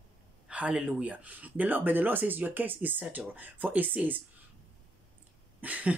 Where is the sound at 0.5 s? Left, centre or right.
Right.